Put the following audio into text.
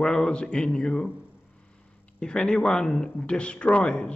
Dwells in you, if anyone destroys